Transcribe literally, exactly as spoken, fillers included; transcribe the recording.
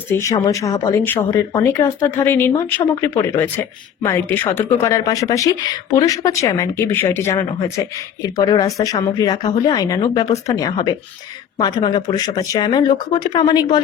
শ্যামল সাহা বলেন, শহরের অনেক রাস্তার ধারে নির্মাণ সামগ্রী পড়ে রয়েছে। মালিকদের সতর্ক করার পাশাপাশি পুরসভা চেয়ারম্যানকে বিষয়টি জানানো হয়েছে। এরপরেও রাস্তার সামগ্রী রাখা হলে আইনানুগ ব্যবস্থা নেওয়া হবে। মাথাভাঙ্গা পুরসভা চেয়ারম্যান লক্ষ্যবতী প্রামাণিক বলেন।